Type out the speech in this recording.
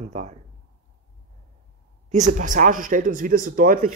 Wahl. Diese Passage stellt uns wieder so deutlich